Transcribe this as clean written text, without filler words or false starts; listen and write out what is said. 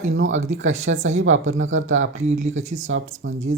Eno अगदी कशाचाही वापर न करता आपली इडली कशी सॉफ्ट स्पंजी.